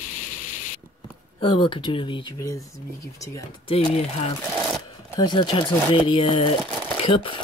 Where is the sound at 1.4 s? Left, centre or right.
Left.